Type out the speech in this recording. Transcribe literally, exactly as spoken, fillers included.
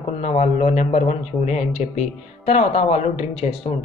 వాళ్ళలో number one హ్యూనే అని చెప్పి తర్వాత వాళ్ళు డ్రింక్ చేస్తూ ఉంటారు.